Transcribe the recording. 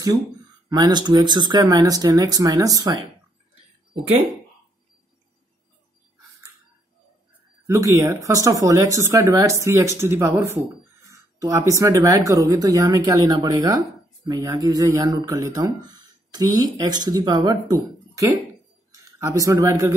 Cube minus 2x square minus 10x minus 5. Okay, look here, first of all x square divides 3x to the power 4. तो आप इसमें divide करोगे तो यहां हमें क्या लेना पड़ेगा, मैं यहां की बजाय यहां नोट कर लेता हूं 3x to the power 2। Okay, आप इसमें डिवाइड करके।